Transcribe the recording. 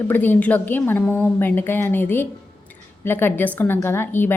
ఇప్పుడు దీంట్లోకి మనము బెండకాయ అనేది ఇలా కట్ చేసుకున్నాం కదా, ఈ